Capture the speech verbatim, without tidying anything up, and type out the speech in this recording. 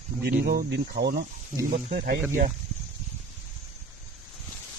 ดินเขาดินเขาเนาะดินบ่เคยไถเทีย